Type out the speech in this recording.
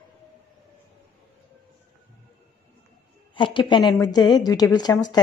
একটি প্যানের মধ্যে 2 টেবিল চামচ তেল।